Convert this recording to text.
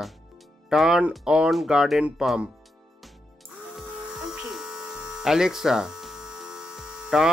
Turn on garden pump. Okay. Alexa, turn